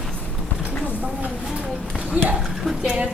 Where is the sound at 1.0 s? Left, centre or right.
Right.